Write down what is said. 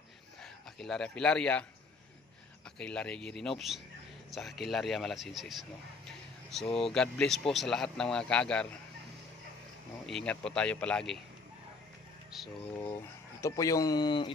Aquilaria filaria, Aquilaria girinops, sa Aquilaria malacensis, no? So God bless po sa lahat ng mga kaagar, no? Ingat po tayo palagi. So ito po yung